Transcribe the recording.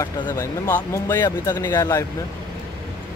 से भाई। मैं मुंबई अभी तक नहीं गया लाइफ में।